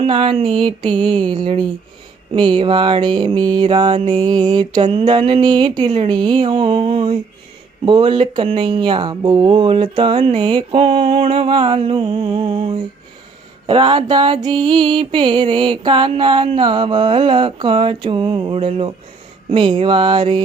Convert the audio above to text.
સોનાની ટીલડી, મેવાડે મીરાને ચંદનની ટીલડી હોય. બોલ કનૈયા બોલ, તને કોણ વાલું? રાધાજી પેરે કાના નવલખ ચૂડલો, મેવારે.